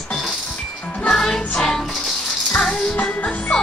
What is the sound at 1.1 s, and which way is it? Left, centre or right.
Music, centre.